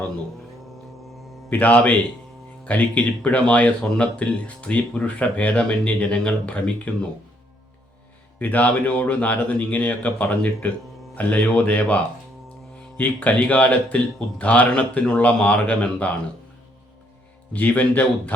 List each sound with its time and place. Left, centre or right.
1.5 s speech: centre
8.4 s speech: left
13.0 s speech: left
17.5 s speech: left